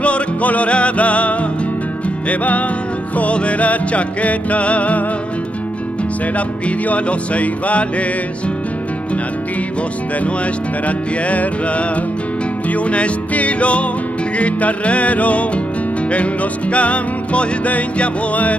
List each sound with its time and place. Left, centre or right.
0.0 s music: left
6.9 s music: left
10.2 s music: left